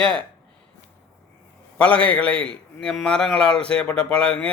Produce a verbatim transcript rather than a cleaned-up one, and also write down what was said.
பலகைகளை, மரங்களால் செய்யப்பட்ட பலகைங்க.